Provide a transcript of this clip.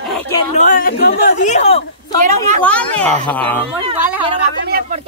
Es que no, como dijo, somos iguales. Ajá. Somos iguales ahora vemos.